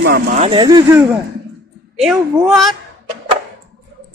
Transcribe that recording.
Mamar, né, Jujuba? Eu vou.